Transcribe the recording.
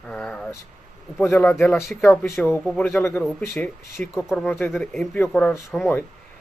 উপজেলা জেলা শিক্ষা অফিসে ও উপপরিচালকের অফিসে শিক্ষক কর্মচারীদের এমপিও করার সময়।